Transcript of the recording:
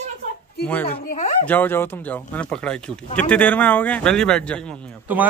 जाओ जाओ तुम जाओ, मैंने पकड़ा है क्यूटी। कितनी देर में आओगे? जल्दी बैठ जाओ मम्मी। अब तुम्हारा।